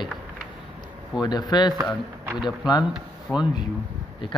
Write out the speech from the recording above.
For the first and with the plan front view, the